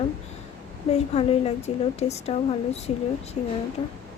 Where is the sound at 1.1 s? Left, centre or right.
Left.